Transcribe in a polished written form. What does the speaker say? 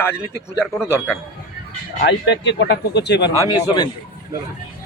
রাজনীতি খোঁজার কোনো দরকার নেই। আইপ্যাককে কটাক্ষ করছে এবার। আমি এসবে নেই।